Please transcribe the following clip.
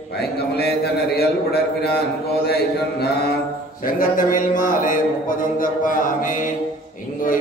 பைங்கமலே தனரியல் புடர்பிரான் கோதை சொன்னான் செங்கத்தமிழ் மாலை 30 தப்பாமே. இங்கொய்.